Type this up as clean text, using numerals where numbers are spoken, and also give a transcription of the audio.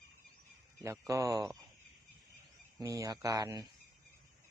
แล้วก็ มีอาการ